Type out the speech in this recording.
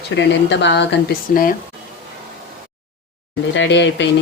చూడండి ఎంత బాగా కనిపిస్తున్నాయో. రెడీ అయిపోయినాయి.